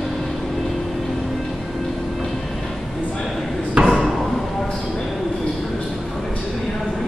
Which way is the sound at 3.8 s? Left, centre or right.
Centre.